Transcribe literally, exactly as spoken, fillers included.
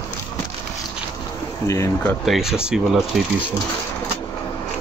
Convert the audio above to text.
ये इनका तेईस अस्सी वाला थ्री पीस है।